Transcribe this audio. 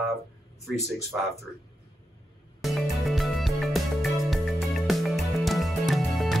3653.